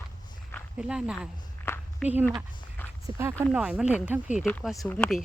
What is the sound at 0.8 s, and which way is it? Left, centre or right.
Speech, centre.